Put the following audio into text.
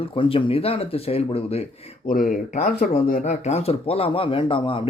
கொஞ்சம் நிதானத்தை செயல்படுவது. ஒரு டிரான்ஸ்ஃபர் வந்ததுன்னா டிரான்ஸ்ஃபர் போகலாமா வேண்டாமா?